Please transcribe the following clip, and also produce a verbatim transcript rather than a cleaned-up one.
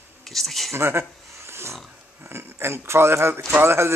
Gerist ekki. En, en hvað, er, hvað hefði